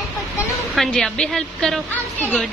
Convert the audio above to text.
हाँ जी, आप भी हेल्प करो। गुड।